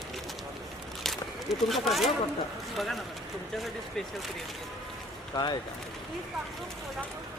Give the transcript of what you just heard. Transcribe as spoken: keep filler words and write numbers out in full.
हे तुमचं सगळं फक्त. बघा ना, तुमच्यासाठी स्पेशल क्रिएट केलं. काय काय?